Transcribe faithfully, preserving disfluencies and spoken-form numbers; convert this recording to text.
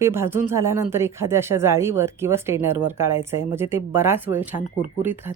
भाजून झाल्यानंतर एखाद्या अशा जाळीवर किंवा स्टेनरवर काढायचं आहे, म्हणजे ते बराच वेळ छान कुरकुरीत राहतं.